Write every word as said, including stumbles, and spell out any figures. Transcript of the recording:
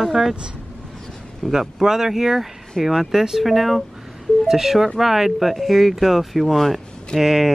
Cards. We've got brother here. You want this for now? It's a short ride, but here you go if you want. Hey.